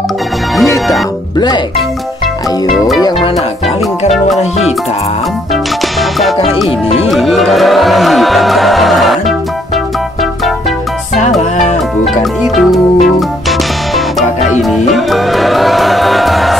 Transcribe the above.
Hitam, black. Ayo, yang manakah lingkaran warna hitam? Apakah ini lingkaran warna hitam, teman-teman? Salah, bukan itu. Apakah ini?